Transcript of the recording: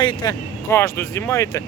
Кожну знімаєте.